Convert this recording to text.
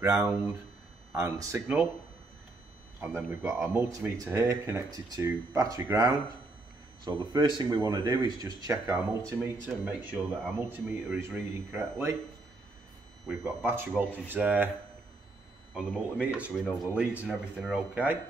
Ground and signal. And then we've got our multimeter here connected to battery ground. So the first thing we want to do is just check our multimeter and make sure that our multimeter is reading correctly. We've got battery voltage there on the multimeter, so we know the leads and everything are okay.